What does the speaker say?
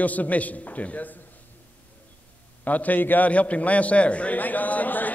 Submission to me. I'll tell you, God helped him last Saturday.